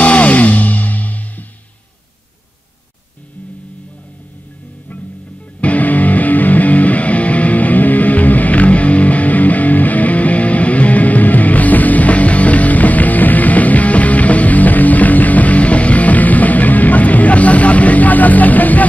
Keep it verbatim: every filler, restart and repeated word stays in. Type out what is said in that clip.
As crianças abrigadas sem